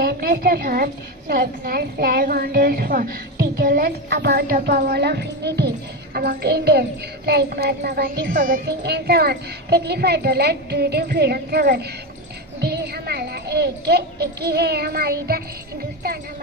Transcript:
Prime Minister hoists national flag on the fort. Teacher us about the power of unity among Indians like Mahatma Gandhi, Bhagat Singh and so on. Sacrifice the life during freedom struggle. दिल हमारा एक है, एक ही है हमारी जान, हिंदुस्तान.